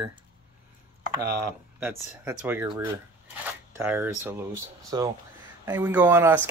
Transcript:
That's why your rear tire is so loose. So hey, we can go on.